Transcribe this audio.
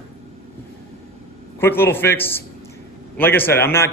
Quick little fix. Like I said, I'm not